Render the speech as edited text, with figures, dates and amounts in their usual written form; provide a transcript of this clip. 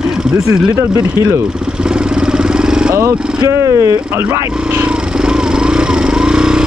This is little bit हिलो। Okay, all right.